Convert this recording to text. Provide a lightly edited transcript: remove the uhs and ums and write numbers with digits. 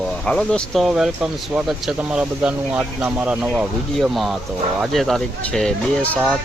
હાલો દોસ્તો, welcome, સ્વાગત છે તમારા બધાનું આજના મારા નવા વિડીયોમાં. તો આજે તારીખ છે 2/7.